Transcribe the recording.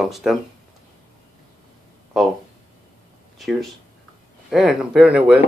Stem. Oh, cheers. And I'm pairing it with